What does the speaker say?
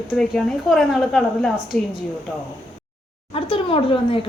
എടുത്ത് വെക്കുകയാണെങ്കിൽ കുറേ നാൾ കളർ ലാസ്റ്റ് ചെയ്യുകയും ചെയ്യും കേട്ടോ. അടുത്തൊരു മോഡൽ വന്നേക്കുന്നത്.